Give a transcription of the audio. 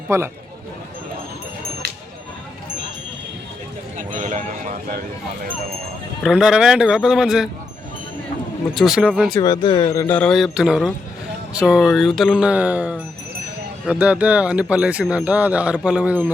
చెప్పాలా? 3000 మాట్లాడి మళ్ళీ. 2.60 అంటే కదా పెద్ద మనిషి. మరి చూస్తున్న ఫ్రెండ్స్, ఇవైతే 2.60 చెప్తున్నారు. సో యువతలు ఉన్న పెద్ద అయితే అన్ని పళ్ళు వేసిందంట, అది 6 పళ్ళ మీద ఉంది.